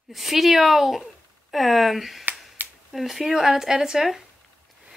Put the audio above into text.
Een video aan het editen.